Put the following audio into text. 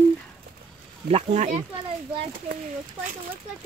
Black nga eh. That's what a black cherry looks like. It looks like